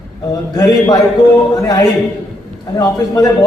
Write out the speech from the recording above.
घरी बायको आणि आई आणि ऑफिसमध्ये.